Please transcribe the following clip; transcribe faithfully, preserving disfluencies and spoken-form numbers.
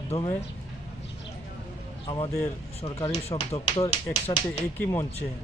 মাধ্যমে আমাদের সরকারি সব দপ্তর একসাথে একই মঞ্চে।